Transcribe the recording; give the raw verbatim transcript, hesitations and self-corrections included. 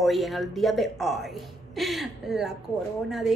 Hoy, en el día de hoy, la corona de